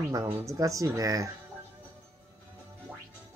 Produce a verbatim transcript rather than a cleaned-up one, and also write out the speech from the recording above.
断が難しいね。